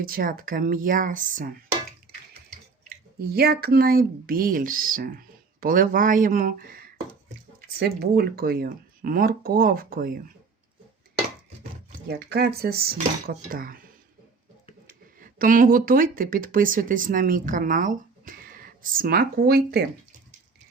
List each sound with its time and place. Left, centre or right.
0.0 s speech: right
3.2 s speech: right
11.9 s speech: right
15.2 s speech: right